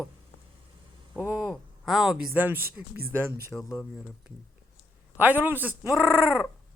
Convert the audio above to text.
Oo. Ha, o bizdenmiş. Bizdenmiş, Allah'ım yarabbim. Haydi oğlum siz. Mırrrr.